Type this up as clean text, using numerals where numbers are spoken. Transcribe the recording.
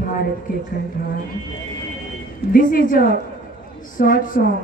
Bharat के कंठान। This is a short song.